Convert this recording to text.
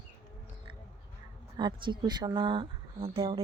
আর চিকু সোনা আমার দেওরের।